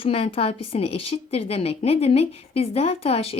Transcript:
Entalpisine eşittir demek ne demek? Biz delta H